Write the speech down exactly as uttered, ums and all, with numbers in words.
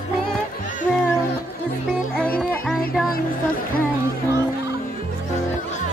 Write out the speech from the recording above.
Me? Well, it's been a year, I don't subscribe you.